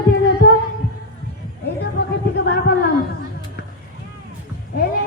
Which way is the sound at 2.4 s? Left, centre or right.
Left.